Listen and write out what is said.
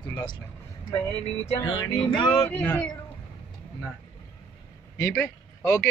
तू last line. मैं नहीं जानी मेरे ना ना, यहीं पे। ओके।